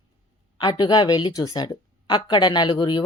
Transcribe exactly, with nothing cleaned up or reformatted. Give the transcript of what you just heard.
అటుగా వెళ్ళి చూశాడు. అక్కడ నలుగురు యువ.